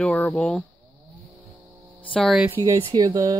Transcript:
Adorable. Sorry if you guys hear the